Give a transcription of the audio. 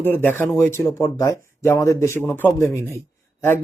ধরে দেখানো হয়েছিল পর্দায় যে আমাদের দেশে কোনো প্রবলেমই নাই।